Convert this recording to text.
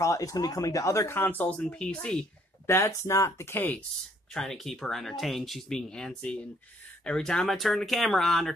It's going to be coming to other consoles and PC. That's not the case. Trying to keep her entertained. She's being antsy, and every time I turn the camera on or